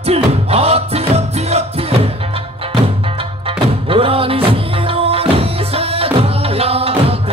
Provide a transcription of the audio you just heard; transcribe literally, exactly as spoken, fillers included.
あてあてあて。裏にしのにせたや。